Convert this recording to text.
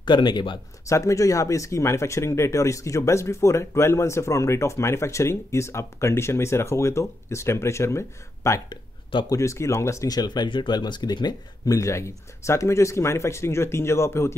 करने के बाद। साथ में जो यहाँ पे इसकी मैन्युफैक्चरिंग डेट है और इसकी जो बेस्ट बिफोर है 12 मंथ्स है from date of manufacturing. इस आप कंडीशन में इसे रखोगे तो इस टेम्परेचर में पैक्ड, तो आपको जो इसकी long lasting shelf life जो है 12 मंथ्स की देखने मिल जाएगी। साथ ही में जो इसकी मैन्युफैक्चरिंग जो है 3 जगहों पे होती है।